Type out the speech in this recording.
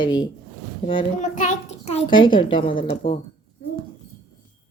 பாரு, கை கழுட்டா முதல்ல போ.